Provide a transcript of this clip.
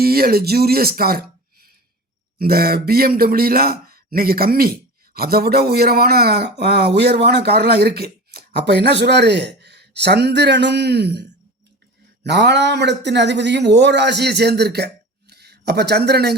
Luxurious car. இந்த பிஎம்டபிள்யூலாம் இன்றைக்கி கம்மி, அதை விட உயர்வான கார்லாம் இருக்குது. அப்போ என்ன சொல்கிறாரு? சந்திரனும் நாலாம் இடத்தின் அதிபதியும் ஓர் ராசியில் சேர்ந்திருக்க. அப்போ சந்திரன் எங்கே?